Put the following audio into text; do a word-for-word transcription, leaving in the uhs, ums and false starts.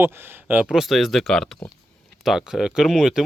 е, просто S D-картку. Так, е, кермуєте.